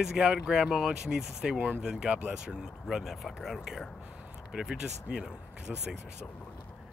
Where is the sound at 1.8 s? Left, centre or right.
Centre.